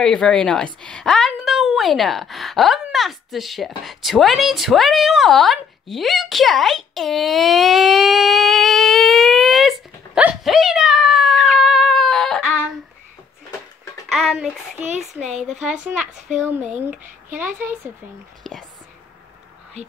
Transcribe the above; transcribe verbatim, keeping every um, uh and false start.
Very, very nice. And the winner of MasterChef twenty twenty-one U K is Athena! Um, um, excuse me, the person that's filming, can I say something? Yes. I